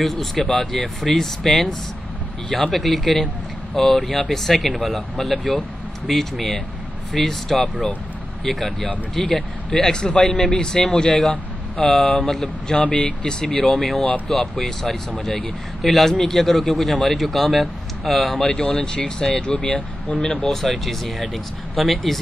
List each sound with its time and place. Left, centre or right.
0.0 s a man's voice: centre; by 11.8 s left
11.8 s speech: centre
18.5 s speech: left
20.6 s speech: centre